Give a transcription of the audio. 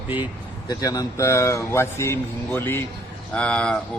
त्याच्यानंतर वाशिम, हिंगोली.